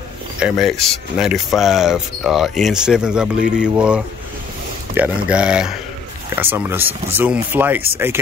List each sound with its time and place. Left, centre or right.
0.4 s speech: centre